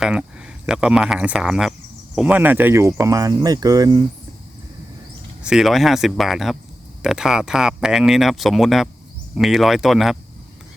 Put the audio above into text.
กัน แล้วก็มาหาร3นะครับ ผมว่าน่าจะอยู่ประมาณไม่เกิน 450 บาทนะครับ แต่ถ้าแปลงนี้นะครับ สมมุตินะครับ มี100ต้นนะครับ